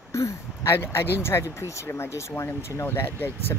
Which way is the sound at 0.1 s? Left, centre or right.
Left.